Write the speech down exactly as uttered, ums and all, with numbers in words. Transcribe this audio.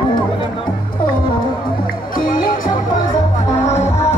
Kilichoponza.